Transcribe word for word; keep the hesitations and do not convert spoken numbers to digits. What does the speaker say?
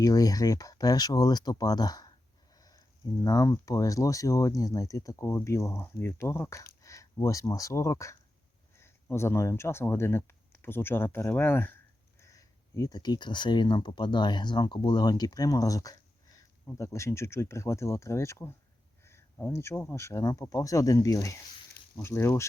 Білий гриб першого листопада. І нам повезло сьогодні знайти такого білого. Вівторок, восьма сорок. Ну, за новим часом годинник позавчора перевели. І такий красивий нам попадає. Зранку був легонький приморозок. Ну так лише чуть-чуть прихватило травичку. Але нічого, ще нам попався один білий. Можливо,